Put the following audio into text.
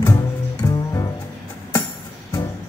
(no speech)